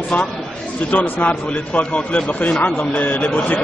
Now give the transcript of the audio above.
Enfin في تونس نعرفوا les trois grands clubs الآخرين عندهم les boutiques.